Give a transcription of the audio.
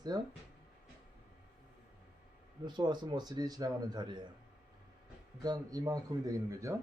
Psoas muscle이 지나가는 자리예요. 그러니까 이만큼이 되는 거죠.